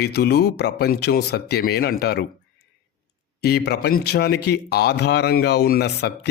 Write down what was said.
రీతులు ప్రపంచం సత్యమేనంటారు. ఈ ప్రపంచానికి ఆధారంగా ఉన్న సత్య.